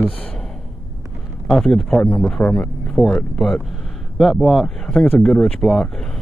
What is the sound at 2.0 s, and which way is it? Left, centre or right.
Speech, centre.